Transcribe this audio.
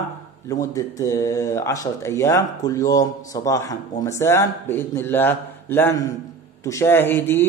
لمدة 10 أيام، كل يوم صباحا ومساء، بإذن الله لن تشاهدي.